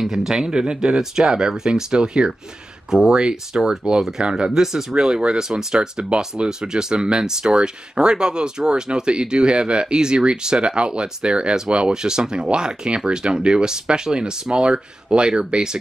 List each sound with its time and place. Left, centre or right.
0.0 s speech: centre
5.8 s speech: right